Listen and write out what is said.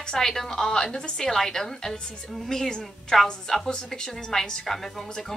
Next item are another sale item, and it's these amazing trousers. I posted a picture of these on my Instagram. Everyone was like, oh